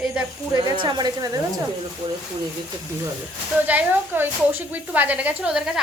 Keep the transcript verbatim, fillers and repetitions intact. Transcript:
এই দেখ পুড়ে গেছে আমার এখানে, দেখেছো? পরে পুড়ে গেছে কিভাবে। তো যাই হোক, ওই কৌশিক বিট্টু বাজারে গেছিলো, ওদের কাছে।